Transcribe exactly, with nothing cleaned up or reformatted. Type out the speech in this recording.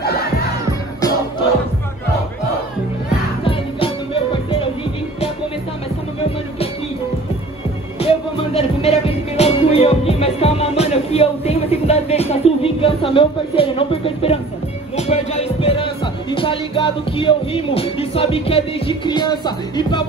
Tá ligado, meu parceiro, eu vim pra começar, mas calma, meu mano, que aqui eu vou mandando, primeira vez que louco e eu vi, mas calma, mano, que eu tenho uma segunda vez, faço vingança, meu parceiro, não perca a esperança. Não perde a esperança, e tá ligado que eu rimo, e sabe que é desde criança, e pra